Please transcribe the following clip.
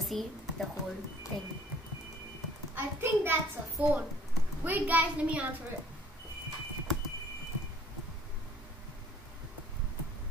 See the whole thing. I think that's a phone. Wait guys, let me answer it.